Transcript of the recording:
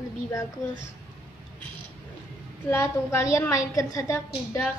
Lebih bagus. Setelah itu kalian mainkan saja kuda.